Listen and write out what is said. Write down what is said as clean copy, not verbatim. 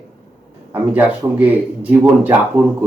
আমি যার সঙ্গে জীবন যাপন করি।